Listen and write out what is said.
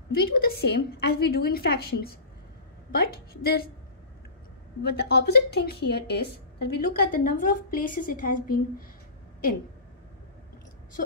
We do the same as we do in fractions, but the opposite thing here is that we look at the number of places it has been in. So